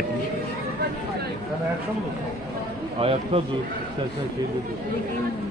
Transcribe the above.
Ayakta mı? Ayakta dur. İstersen şeyde dur.